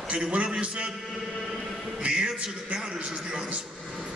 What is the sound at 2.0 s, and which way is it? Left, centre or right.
A man's voice, centre.